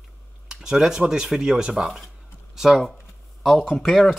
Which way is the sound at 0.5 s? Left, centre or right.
Centre.